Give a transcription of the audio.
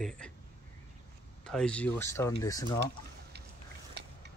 退治をしたんですが。